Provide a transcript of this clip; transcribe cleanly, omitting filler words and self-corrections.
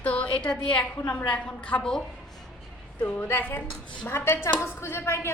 তো এটা দিয়ে এখন আমরা এখন খাবো। তো দেখেন ভাতের চামচ খুঁজে পাইনি।